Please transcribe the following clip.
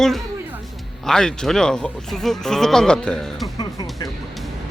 아니 전혀 수수깡 같아.